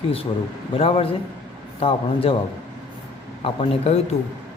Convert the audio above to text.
ક્યુ સ્વરૂપ, બરાબર છે? તો આપણો જવાબ આપણને કહ્યું હતું.